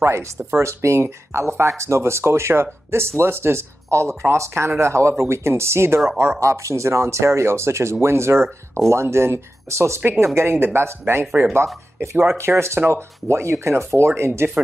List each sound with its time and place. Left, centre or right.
0.0 s speech: right
6.4 s speech: right
11.5 s speech: right